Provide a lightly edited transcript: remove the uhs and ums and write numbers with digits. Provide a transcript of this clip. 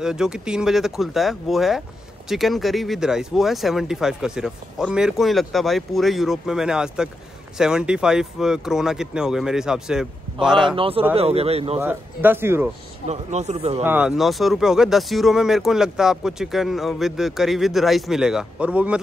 जो कि 3 बजे तक खुलता है, वो है chicken curry with rice, वो है 75 का सिर्फ। और मेरे को नहीं लगता भाई पूरे यूरोप में मैंने आज तक 75 क्रोना कितने हो गए मेरे हिसाब से, 900 रुपये हो गए भाई, 900, 10 यूरो, 900 रुपये हो गए। हाँ 900 रुपये हो गए। 10 यूरो में मेरे को नहीं लगता आपको chicken with curry with rice मिलेगा, और वो भी।